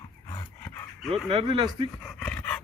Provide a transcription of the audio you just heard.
Yok, nerede lastik?